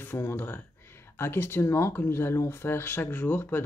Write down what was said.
Fondre. Un questionnement que nous allons faire chaque jour.